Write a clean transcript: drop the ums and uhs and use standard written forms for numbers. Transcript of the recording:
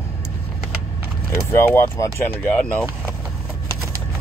If y'all watch my channel, y'all know.